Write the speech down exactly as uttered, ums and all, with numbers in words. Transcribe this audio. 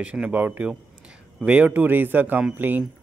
About you, where to raise a complaint.